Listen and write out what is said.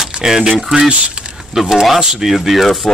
and increase the velocity of the airflow.